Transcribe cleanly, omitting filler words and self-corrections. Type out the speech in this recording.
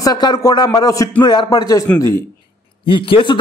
సర్కారు కూడా మరో సిట్ను ఏర్పాటు చేసింది. ఈ కేసు.